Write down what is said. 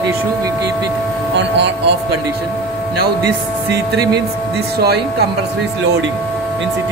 Issue, we keep it on off condition. Now this C3 means this showing compressor is loading, means it